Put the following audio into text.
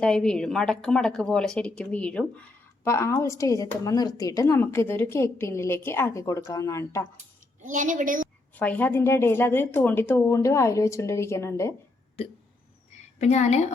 ഇതായി വീഴും, മടക്ക് മടക്ക് പോലെ ശരിക്കും വീഴും. അപ്പോൾ ആ ഒരു സ്റ്റേജ് എത്തുമ്പോൾ നിർത്തിയിട്ട് നമുക്കിതൊരു കേക്ക് ടിന്നിലേക്ക് ആക്കി കൊടുക്കാവുന്നതാണ് കേട്ടോ. ഞാനിവിടെ ഫൈഹ അതിന്റെ ഇടയിൽ അത് തോണ്ടി തോണ്ടി വായിൽ വെച്ചുകൊണ്ടിരിക്കുന്നുണ്ട്. ഇപ്പം ഞാൻ